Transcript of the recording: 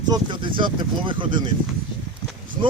550 теплових одиниць. Знову